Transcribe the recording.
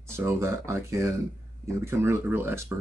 so that I can, become a real expert.